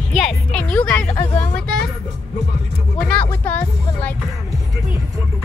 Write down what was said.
Yes, and you guys are going with us. Well, not with us, but like, we.